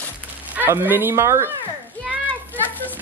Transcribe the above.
A mini mart? Yes, that's the